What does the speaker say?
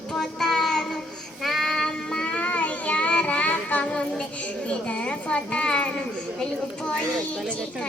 పోతాను నా అమ్మాయ్య రాకముందే నిద్రపోతాను, వెలుగుపోయి.